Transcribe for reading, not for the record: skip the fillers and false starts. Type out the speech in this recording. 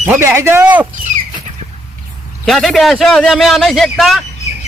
હું બેસી જાઉં. ક્યાંથી બેસો? હજી અમે આને શેકતા.